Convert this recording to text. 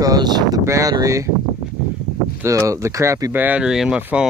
Because the battery, the crappy battery in my phone.